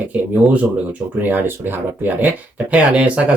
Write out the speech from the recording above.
ခဲမျိုးစုံတွေကိုကြုံတွေ့နေရတယ်ဆိုတဲ့ဟာတော့တွေ့ရတယ်။တစ်ဖက်ကလည်းစက